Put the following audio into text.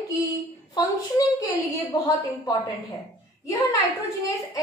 की फंक्शनिंग के लिए बहुत इंपॉर्टेंट है। यह नाइट्रोजनेज।